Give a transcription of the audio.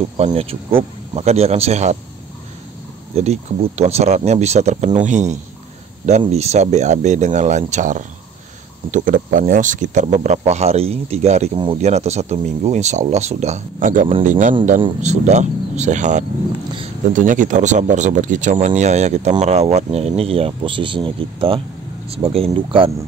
Asupannya cukup, maka dia akan sehat. Jadi kebutuhan seratnya bisa terpenuhi dan bisa BAB dengan lancar. Untuk kedepannya sekitar beberapa hari, 3 hari kemudian atau 1 minggu, insya Allah sudah agak mendingan dan sudah sehat. Tentunya kita harus sabar Sobat Kicau Mania ya, kita merawatnya ini ya posisinya kita sebagai indukan.